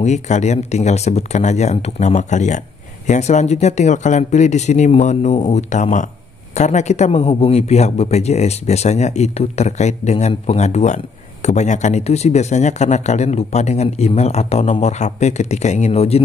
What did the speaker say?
Kalian tinggal sebutkan aja untuk nama kalian. Yang selanjutnya tinggal kalian pilih di sini menu utama. Karena kita menghubungi pihak BPJS biasanya itu terkait dengan pengaduan. Kebanyakan itu sih biasanya karena kalian lupa dengan email atau nomor HP ketika ingin login.